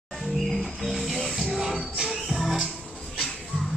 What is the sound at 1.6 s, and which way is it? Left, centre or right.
Music, centre.